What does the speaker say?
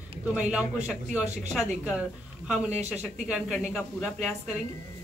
तो महिलाओं को शक्ति और शिक्षा देकर हम उन्हें सशक्तिकरण करने का पूरा प्रयास करेंगे।